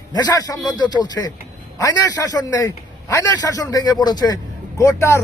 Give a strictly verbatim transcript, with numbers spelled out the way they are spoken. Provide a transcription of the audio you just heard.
নেশার সাম্রাজ্য চলছে, আইনের শাসন নেই, আইনের শাসন ভেঙে পড়েছে গোটা।